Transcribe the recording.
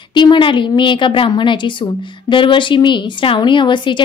ती म्हणाली, मी एका ब्राह्मणाची सून. दरवर्षी मी श्रावणी अवस्थेच्या